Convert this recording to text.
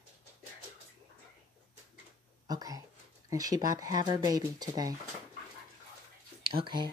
Okay. And she about to have her baby today. Okay.